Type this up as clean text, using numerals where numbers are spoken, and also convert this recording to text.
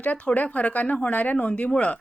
थोड्या फरकानं होणाऱ्या नोंदीमुळं.